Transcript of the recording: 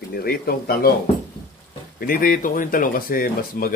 Piniritong talong. Pinirito ko yung talong kasi mas